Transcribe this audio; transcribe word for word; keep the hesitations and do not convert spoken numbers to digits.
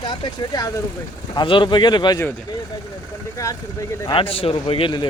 अपेक्षा होती हजार रुपये. हजार रुपये गेले पाहिजे होते. गेले पाहिजे, पण ते काय आठशे रुपये गेले. आठशे रुपये गेलेले.